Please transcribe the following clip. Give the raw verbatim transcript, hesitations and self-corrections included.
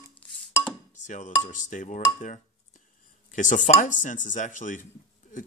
See how those are stable right there? Okay, so five cents is actually